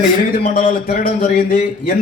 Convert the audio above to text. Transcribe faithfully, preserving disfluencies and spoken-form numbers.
ఎనిమిది మండలాలు తిరగడం జరిగింది.